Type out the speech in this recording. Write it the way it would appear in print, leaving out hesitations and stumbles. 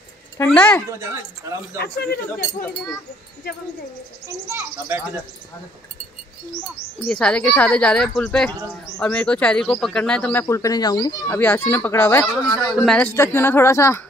ठंडा है। ये सारे के सारे जा रहे हैं पुल पे और मेरे को चेरी को पकड़ना है, तो मैं पुल पे नहीं जाऊंगी। अभी आशू ने पकड़ा हुआ है, तो मैंने सोचा क्यों ना थोड़ा सा।